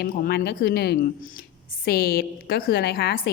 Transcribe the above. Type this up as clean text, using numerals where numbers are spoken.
ของมันก็คือ 1 เศษก็คืออะไรคะเศ